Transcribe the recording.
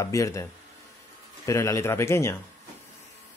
Advierten. Pero en la letra pequeña.